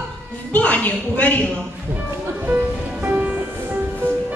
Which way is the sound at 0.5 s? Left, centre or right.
Left.